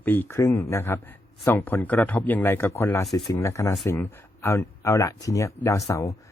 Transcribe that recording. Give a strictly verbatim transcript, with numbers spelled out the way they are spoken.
ปีครึ่งนะครับ ส่งผลกระทบอย่างไรกับคนราศีสิงห์และคณาสิงห์เอาเอาละทีเนี้ยดาวเสาร์